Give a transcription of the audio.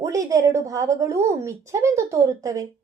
ಉಳಿದೆರಡು ಭಾವಗಳೂ ಮಿಥ್ಯವೆಂದು ತೋರುತ್ತವೆ.